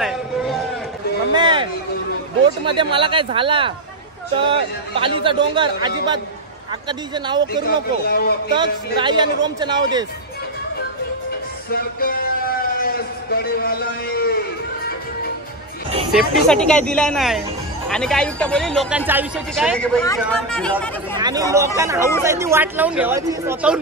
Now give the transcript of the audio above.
Mummy, boat मध्ये मला काय झाला तर पालीचा डोंगर अजिबात अक्कादीचे नाव करू नको. तक्ष, राई आणि रोमचे नाव देस. सेफ्टीसाठी काय दिलाय नाही. आणि काय युक्त बोली लोकांच्या आयुष्याची काय आणि लोकांना हौस आहे ती वाट लावून ठेवायची स्वतःहून.